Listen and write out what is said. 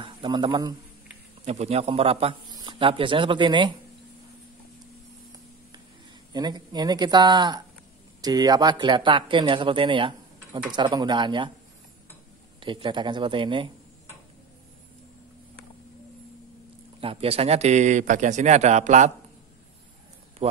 Teman-teman nyebutnya kompor apa? Nah, biasanya seperti ini. Ini kita di apa geletakin ya seperti ini ya. Untuk cara penggunaannya. Digeletakin seperti ini. Nah, biasanya di bagian sini ada plat.